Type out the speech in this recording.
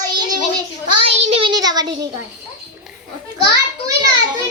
ইনি মিনি, ও ইনি মিনি দাবা ঢিনি কর। কর তুই না তুই।